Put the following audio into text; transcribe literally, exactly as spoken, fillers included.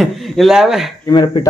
ये लैब है, ये मेरा पिटा।